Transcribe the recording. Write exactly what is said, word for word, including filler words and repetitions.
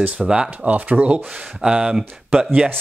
For that, after all. Um, but yes,